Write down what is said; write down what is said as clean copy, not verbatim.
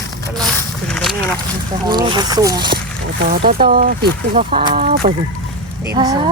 กำลังขึ้นก็มีเนาะ มองนี้มันซุ่ม ต่อต่อต่อ สีคือขาวๆ ไปพุ่น ดินซุ่ม